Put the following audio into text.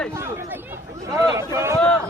슛.